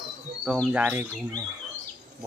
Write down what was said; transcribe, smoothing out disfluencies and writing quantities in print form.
तो हम जा रहे हैं घूमने।